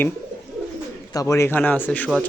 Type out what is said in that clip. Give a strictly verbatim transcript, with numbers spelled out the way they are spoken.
তারপর এখানে আছে সোয়া।